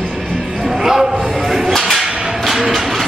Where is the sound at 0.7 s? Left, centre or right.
Centre.